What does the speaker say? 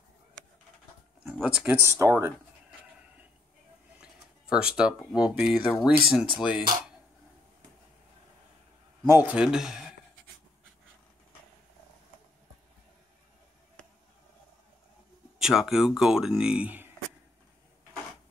Let's get started. First up will be the recently molted Chaco Goldeny.